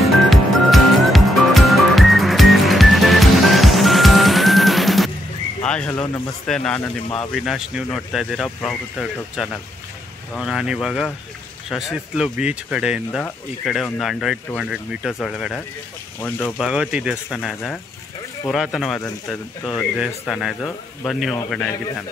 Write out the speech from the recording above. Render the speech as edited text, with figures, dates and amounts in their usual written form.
Hi, hello, ನಮಸ್ತೆ. ನಾನು ನಿಮ್ಮ ಅವಿನಾಶ್. ನೀವು ನೋಡ್ತಾ ಇದ್ದೀರಾ ಪ್ರವೃತ್ತ ಯೂಟ್ಯೂಬ್ ಚಾನಲ್. ನಾನಿವಾಗ ಸಸಿಹಿತ್ಲು ಬೀಚ್ ಕಡೆಯಿಂದ ಈ ಕಡೆ ಒಂದು 100-200 ಮೀಟರ್ಸ್ ಒಳಗಡೆ ಒಂದು ಭಗವತಿ ದೇವಸ್ಥಾನ ಇದೆ. ಪುರಾತನವಾದಂಥದ್ದು ದೇವಸ್ಥಾನ ಇದು. ಬನ್ನಿ ಹೋಗೋಣ ಹೇಗಿದೆ ಅಂತ.